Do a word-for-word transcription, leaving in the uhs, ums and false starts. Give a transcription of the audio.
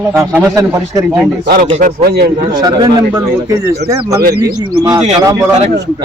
ఆ సమస్యను పరిష్కరించండి. సార్, ఒకసారి ఫోన్ చేయండి సార్. సర్వే నెంబర్లు ఓకే చేస్తే మనకి ఈజీ, మా కలాం పొలాలు చూసుకుంటాం.